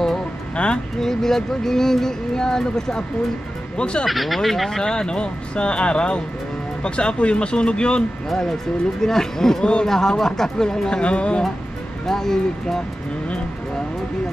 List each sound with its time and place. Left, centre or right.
0.6 s speech: left
1.0 s speech: centre
3.7 s speech: left
4.1 s speech: centre; by 8.0 s left
9.0 s speech: centre; by 11.4 s left
12.1 s speech: centre